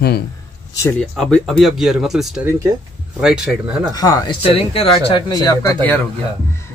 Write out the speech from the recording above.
चलिए अभी आप गियर मतलब स्टीयरिंग के राइट साइड में है ना? हाँ, स्टीयरिंग के राइट साइड में ये आपका गियर हो गया।